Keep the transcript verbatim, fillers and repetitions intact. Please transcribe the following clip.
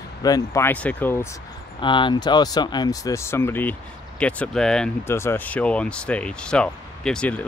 Rent bicycles, and oh, sometimes there's somebody gets up there and does a show on stage. So gives you a little